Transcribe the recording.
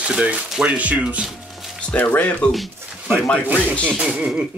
Today, wear your shoes. It's that red boot, like Mike Rich.